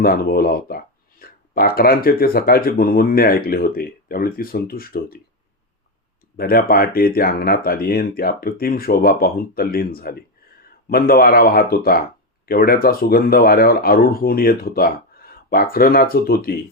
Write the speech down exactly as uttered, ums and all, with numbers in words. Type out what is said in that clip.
अनुभवला होता. पाखरांचे ते सकाळचे गुणगुणणे ऐकले होते, त्यामुळे ती संतुष्ट होती. भल्या पहाटे ती अंगणात आली आणि ती अप्रतिम शोभा पाहून तल्लीन झाली. मंद वारा वाहत होता. केवड्याचा सुगंध वाऱ्यावर आरूढ होऊन येत होता. पाखरं नाचत होती.